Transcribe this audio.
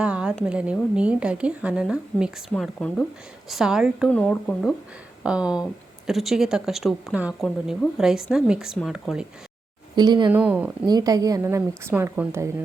ಆದಮೇಲೆ ನೀವು ನೀಟಾಗಿ ಅನ್ನನ ಮಿಕ್ಸ್ ಮಾಡಿಕೊಂಡು, ಸಾಲ್ಟು ನೋಡಿಕೊಂಡು, ರುಚಿಗೆ ತಕ್ಕಷ್ಟು ಉಪ್ಪನ್ನ ಹಾಕ್ಕೊಂಡು ನೀವು ರೈಸ್ನ ಮಿಕ್ಸ್ ಮಾಡ್ಕೊಳ್ಳಿ. ಇಲ್ಲಿ ನಾನು ನೀಟಾಗಿ ಅನ್ನನ ಮಿಕ್ಸ್ ಮಾಡ್ಕೊತಾ ಇದ್ದೀನಿ.